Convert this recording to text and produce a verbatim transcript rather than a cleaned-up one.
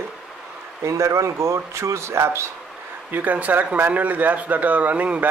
In that one, go choose apps. You can select manually the apps that are running back.